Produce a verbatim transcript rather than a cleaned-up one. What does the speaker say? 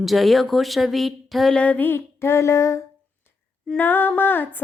Jai Ghosh Vitthal Vitthal नामाचा.